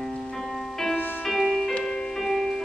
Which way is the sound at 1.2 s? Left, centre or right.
Centre.